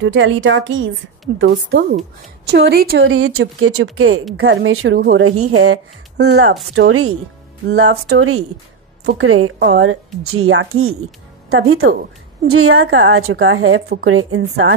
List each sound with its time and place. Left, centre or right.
0.0 s a woman's voice: right
3.1 s a woman's voice: right
5.3 s speech: right
6.1 s a woman's voice: right
9.6 s a woman's voice: right
12.4 s a woman's voice: right